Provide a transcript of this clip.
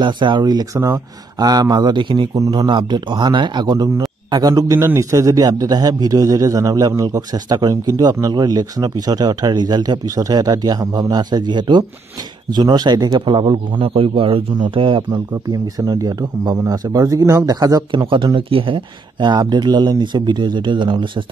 আছে আৰু ইলেকশ্যনৰ মাজত এইখিনি কোনো ধৰণৰ আপডেট অহা নাই। আগন্তুক দিনত নিশ্চয় যদি আপডেট আহে, ভিডিঅ'ৰ জৰিয়তে জনাবলৈ আপোনালোকক চেষ্টা কৰিম। কিন্তু আপোনালোকৰ ইলেকশ্যনৰ পিছতহে, অৰ্থাৎ ৰিজাল্ট দিয়াৰ পিছতহে এটা দিয়া সম্ভাৱনা আছে, যিহেতু জুনৰ 4 তাৰিখে ফলাফল ঘোষণা কৰিব আৰু জুনতে আপোনালোকৰ PM কিষাণৰ দিয়াটো সম্ভাৱনা আছে। বাৰু, যি কি নহওক, দেখা যাওক কেনেকুৱা ধৰণৰ কি আহে। আপডেট ওলালে নিশ্চয় ভিডিঅ'ৰ জৰিয়তে জনাবলৈ চেষ্টা।